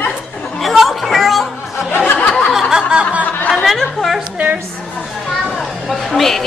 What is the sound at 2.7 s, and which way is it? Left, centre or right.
Snicker, centre.